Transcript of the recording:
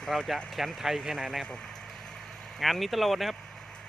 เราจะขยันไทยแค่ไหนนะครับผม งานมีตลอดนะครับ